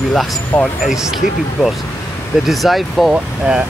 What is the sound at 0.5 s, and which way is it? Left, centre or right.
Speech, left.